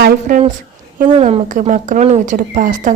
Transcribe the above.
Hi friends, ഇന്ന് നമുക്ക് macaroni വെച്ചൊരു പാസ്ത.